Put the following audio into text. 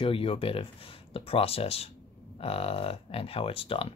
Show you a bit of the process and how it's done.